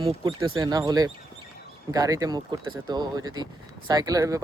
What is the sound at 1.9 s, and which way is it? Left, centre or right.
Speech, centre.